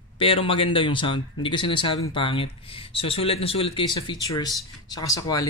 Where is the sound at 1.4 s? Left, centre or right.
Centre.